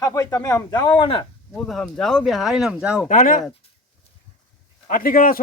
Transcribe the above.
હા ભાઈ, તમે સમજાવો ને. હું સમજાવું, બેહારીને સમજાવું. તાને? આટલી ઘણા.